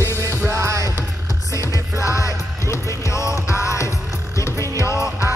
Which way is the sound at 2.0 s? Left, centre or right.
Left.